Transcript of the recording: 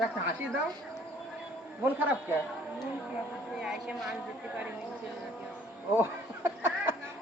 একটা হাসি দাও। মন খারাপ কে? মন খারাপ হচ্ছে, আইসে মাছ দিতে পারিনি, চলে যেতে হচ্ছে। ও।